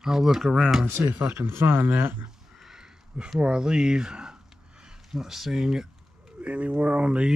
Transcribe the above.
I'll look around and see if I can find that before I leave. Not seeing it anywhere on the